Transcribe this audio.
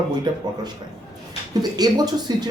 বইটা প্রকাশ হয়। কিন্তু এবছর সিটি।